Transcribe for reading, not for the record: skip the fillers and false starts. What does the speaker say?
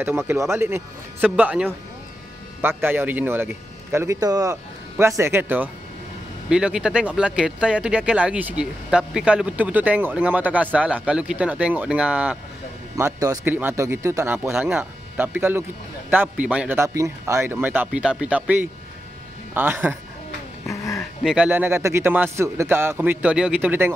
Tu makin luar balik ni. Sebabnya pakai yang original lagi. Kalau kita perasan kereta, bila kita tengok belakang, tayar tu dia akan lari sikit. Tapi kalau betul-betul tengok dengan mata kasar lah, kalau kita nak tengok dengan mata sekelip mata gitu tak nampak sangat. Tapi kalau kita, tapi banyak dah tapi ni. Ai duk main tapi tapi tapi. Ni kalau anda kata kita masuk dekat komputer dia, kita boleh tengok.